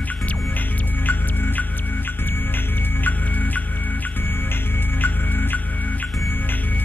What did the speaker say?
(no speech)